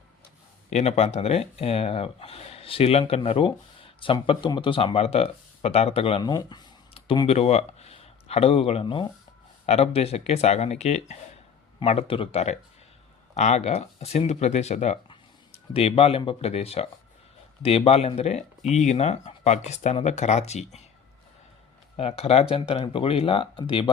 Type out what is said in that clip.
ಏನಪ್ಪ ಅಂತಂದರೆ, ಶ್ರೀಲಂಕನ್ನರು ಸಂಪತ್ತು ಮತ್ತು ಸಾಂಬಾರ ಪದಾರ್ಥಗಳನ್ನು ತುಂಬಿರುವ ಹಡಗುಗಳನ್ನು ಅರಬ್ ದೇಶಕ್ಕೆ ಸಾಗಾಣಿಕೆ ಮಾಡುತ್ತಿರುತ್ತಾರೆ. ಆಗ ಸಿಂಧ್ ಪ್ರದೇಶದ ದೇಬಾಲ್ ಎಂಬ ಪ್ರದೇಶ, ದೇಬಾಲ್ ಎಂದರೆ ಈಗಿನ ಪಾಕಿಸ್ತಾನದ ಕರಾಚಿ, ಕರಾಚಿ ಅಂತ ನೆನಪುಗಳು ಇಲ್ಲ. ದೇಬಾಲ್.